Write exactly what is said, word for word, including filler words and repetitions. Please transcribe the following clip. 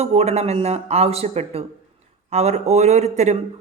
ഒത്തുകൂടണമെന്ന് ആവശ്യപ്പെട്ടു. അവർ ഓരോരുത്തരും.